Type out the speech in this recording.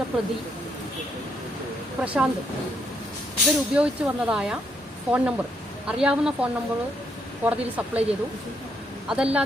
പ്രതി Prashant ഇവരുപയോഗിച്ചു വന്നതായ phone number, അറിയാവുന്ന phone number കോടതിയിൽ സപ്ലൈ ചെയ്തു. അതല്ലാതെ.